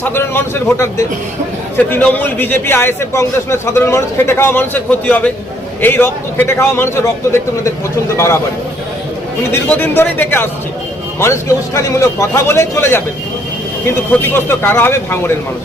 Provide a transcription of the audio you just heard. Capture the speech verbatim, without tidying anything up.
সাধারণ মানুষের ভোটারদের, সে তৃণমূল, বিজেপি, আইএসএফ, কংগ্রেস নয়, সাধারণ মানুষ, খেটে খাওয়া মানুষের ক্ষতি হবে। এই রক্ত, খেটে খাওয়া মানুষের রক্ত দেখতে ওনাদের পছন্দ বাড়াবাড়ি। উনি দীর্ঘদিন ধরেই দেখে আসছে, মানুষকে উস্কানিমূলক কথা বলে চলে যাবেন, কিন্তু ক্ষতিগ্রস্ত কারা হবে? ভাঙড়ের মানুষ।